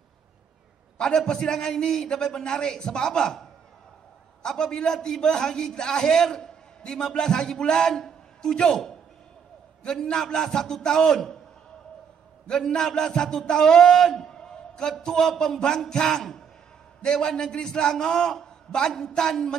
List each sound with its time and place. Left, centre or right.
0.9 s a man's voice: centre
9.8 s a man's voice: centre
12.4 s a man's voice: centre